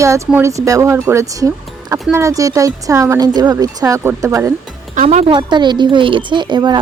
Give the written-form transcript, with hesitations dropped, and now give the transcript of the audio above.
পেঁয়াজ মরিচ ব্যবহার করেছি। আপনারা যেটা ইচ্ছা মানে যেভাবে ইচ্ছা করতে পারেন। আমার ভর্তা রেডি হয়ে গেছে। এবার।